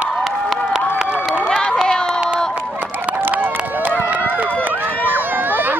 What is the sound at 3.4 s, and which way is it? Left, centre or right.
Run, right.